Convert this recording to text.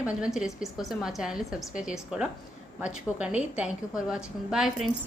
మంచి మంచి రెసిపీస్ కోసం మా ఛానల్ని సబ్స్క్రైబ్ చేసుకోవడం మర్చిపోకండి. Thank you for watching. Bye friends.